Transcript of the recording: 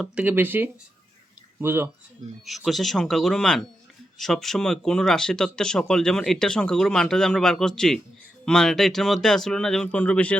সব থেকে বেশি, বুঝো? কোষের সংখ্যাগুরু মান সবসময় কোনো রাশি তত্ত্বের সকল, যেমন এটার সংখ্যাগুরু মানটা যে আমরা বার করছি, মানটা এটার মধ্যে আসলো না, যেমন 15 বেশি।